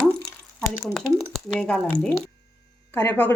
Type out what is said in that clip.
అది కొంచెం వేగాలండి. కరివేపాకు.